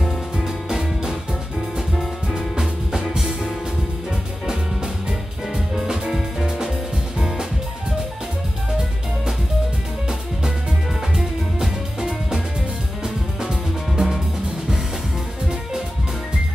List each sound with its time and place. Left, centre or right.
0.7 s music: centre
11.1 s music: centre